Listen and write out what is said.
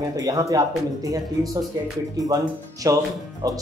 तो यहाँ पे आपको मिलती है 300 स्क्वायर फीट की वन शॉप और।